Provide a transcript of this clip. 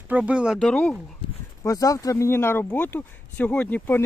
Пробила дорогу, бо завтра мені на роботу, сьогодні.